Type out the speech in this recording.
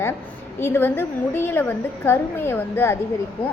இது வந்து முடியில் வந்து கருமையை வந்து அதிகரிக்கும்.